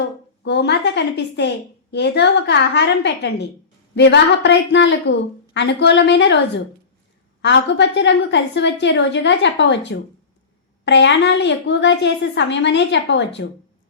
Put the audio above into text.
గోమాత కనిపిస్తే ఏదో ఒక ఆహారం పెట్టండి. వివాహ ప్రయత్నాలకు అనుకూలమైన రోజు. ఆకుపచ్చ రంగు కలిసి వచ్చే రోజుగా చెప్పవచ్చు. ప్రయాణాలు ఎక్కువగా చేసే సమయమనే చెప్పవచ్చు.